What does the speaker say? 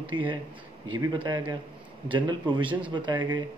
होती है ये भी बताया गया। जनरल प्रोविजंस बताए गए।